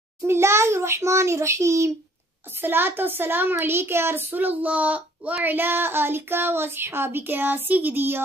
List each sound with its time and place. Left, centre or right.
0.3 s a child's voice: right
2.5 s a child's voice: right